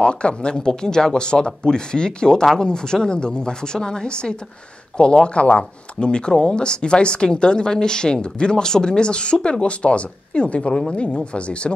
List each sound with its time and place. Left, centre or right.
0.0 s a woman's voice: left